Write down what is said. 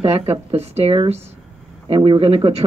Back up the stairs, and we were going to go try.